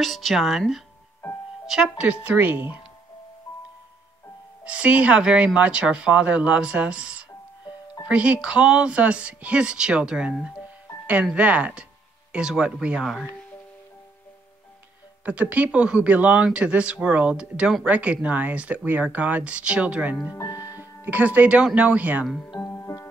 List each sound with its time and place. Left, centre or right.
0.0 s speech: centre
2.2 s speech: right
4.6 s speech: centre
7.6 s music: left
8.1 s speech: centre
15.2 s speech: centre
22.7 s music: left